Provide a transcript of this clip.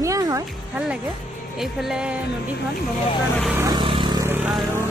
ধুনীয়া হয়, ভাল লাগে। এইফালে নদীখন, ব্ৰহ্মপুত্ৰ নদীখন আৰু।